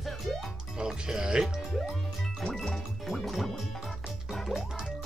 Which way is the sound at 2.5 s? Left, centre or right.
Centre.